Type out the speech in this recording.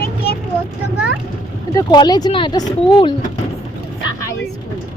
কে পড়তো গো? এটা কলেজ না, এটা school. High school.